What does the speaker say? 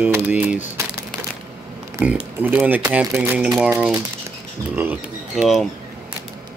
These. We're doing the camping thing tomorrow. So.